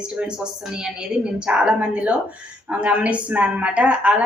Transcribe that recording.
Disturbance వస్తున్నాయి అనేది నేను చాలా మందిలో గమనిస్తున్నాను అనమాట. అలా.